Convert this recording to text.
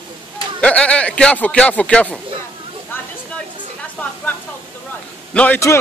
Careful, careful, careful. I just noticed it. That's why I've grabbed hold of the rope. No, it will.